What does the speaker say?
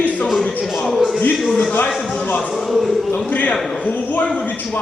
Саме відчували? Відповідайте, будь ласка. Конкретно, головою ви відчували?